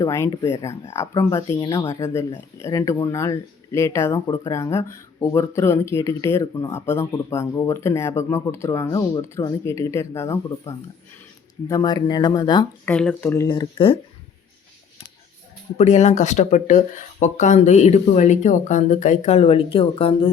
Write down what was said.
வாங்கிட்டு போயிடுறாங்க. அப்புறம் பார்த்திங்கன்னா வர்றதில்லை. 2-3 நாள் லேட்டாக தான் கொடுக்குறாங்க. ஒவ்வொருத்தரும் வந்து கேட்டுக்கிட்டே இருக்கணும், அப்போ தான் கொடுப்பாங்க. ஒவ்வொருத்தர் ஞாபகமாக கொடுத்துருவாங்க, ஒவ்வொருத்தர் வந்து கேட்டுக்கிட்டே இருந்தால் தான் கொடுப்பாங்க. இந்த மாதிரி நிலமை தான் டெய்லர் தொழிலில் இருக்குது. இப்படியெல்லாம் கஷ்டப்பட்டு உக்காந்து, இடுப்பு வலிக்க உக்காந்து, கை கால் வலிக்க உக்காந்து.